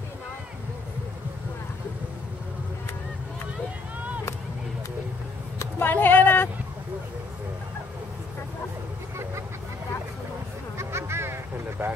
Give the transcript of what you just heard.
Come on, Hannah. In the back.